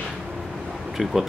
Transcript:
Three quarter.